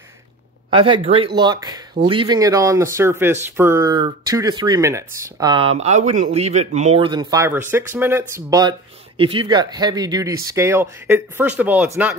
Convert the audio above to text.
I've had great luck leaving it on the surface for 2 to 3 minutes. I wouldn't leave it more than 5 or 6 minutes, but if you've got heavy duty scale, first of all, it's not